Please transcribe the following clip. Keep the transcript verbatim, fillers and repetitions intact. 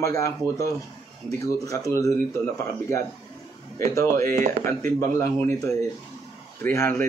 Magaan po ito. Hindi ko katulad nito, napakabigat. Ito, eh, ang timbang lang ho nito eh, three hundred.